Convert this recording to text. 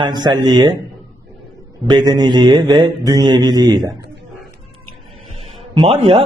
Tenselliği, bedeniliği ve dünyeviliğiyle. Maria